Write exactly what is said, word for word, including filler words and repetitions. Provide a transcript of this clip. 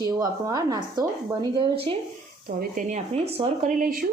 એવો આપણો આ નાસ્તો બની ગયો છે. તો હવે તેને આપણે સર્વ કરી લઈશું.